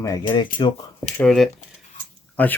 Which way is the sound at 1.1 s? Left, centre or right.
Centre.